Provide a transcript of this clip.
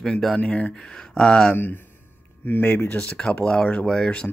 Being done here. Maybe just a couple hours away or something.